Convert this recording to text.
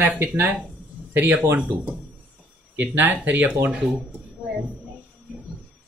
F कितना है? 3/2। कितना है? 3/2।